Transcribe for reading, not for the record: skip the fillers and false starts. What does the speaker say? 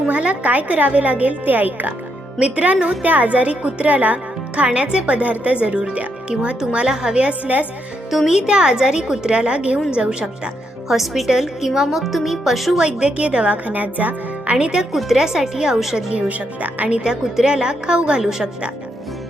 तुम्हाला काय करावे लागेल ते ऐका. मित्रांनो, त्या आजारी कुत्र्याला खाण्याचे पदार्थ जरूर द्या किंवा तुम्हाला हवे असल्यास तुम्ही त्या आजारी कुत्र्याला घेऊन जाऊ शकता हॉस्पिटल किंवा मग तुम्ही पशुवैद्यकीय दवाखान्यात जा आणि त्या कुत्र्यासाठी औषध घेऊ शकता आणि त्या कुत्र्याला खाऊ घालू शकता.